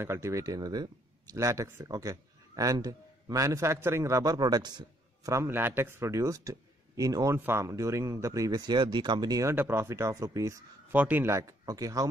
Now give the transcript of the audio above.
Cultivate ചെയ്യുന്നത് latex. Okay, and manufacturing rubber products from latex produced in own farm during the previous year, the company earned a profit of rupees 14 lakh. Okay, how